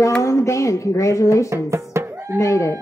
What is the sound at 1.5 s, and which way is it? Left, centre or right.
Music, right.